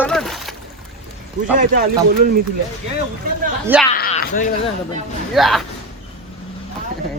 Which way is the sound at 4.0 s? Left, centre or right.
Left.